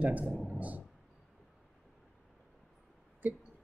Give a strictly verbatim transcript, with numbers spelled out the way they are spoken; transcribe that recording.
Transconductance. Okay.